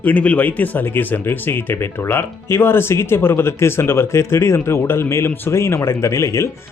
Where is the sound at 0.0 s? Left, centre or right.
Centre.